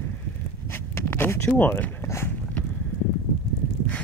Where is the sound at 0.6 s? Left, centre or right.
Left.